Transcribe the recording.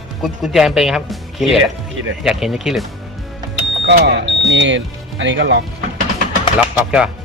กุญแจเป็นไงครับ keyless Keyless อยากเห็น keyless ก็นี่อันนี้ก็ล็อก ล็อกล็อกใช่ป่ะ